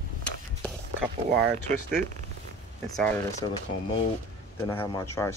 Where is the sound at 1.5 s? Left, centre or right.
Right.